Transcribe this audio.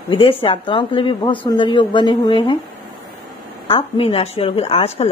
विदेश यात्राओं के लिए भी बहुत सुंदर योग बने हुए हैं। आप मीन राशि वालों के लिए आज का